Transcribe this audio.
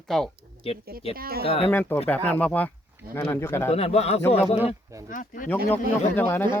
9 779 แม่นตัวแบบนั้นบ่พอนั่นอยู่กระดาษ ตัวนั้นว่าเอา ยกยก โซ่ ยกยกยกให้จังหวะนะครับ